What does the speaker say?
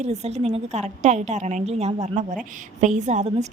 Result നിങ്ങൾക്ക് കറക്റ്റായിട്ട് അറിയണമെങ്കിൽ ഞാൻ പറഞ്ഞ പോലെ ഫേസ് അതൊന്ന്.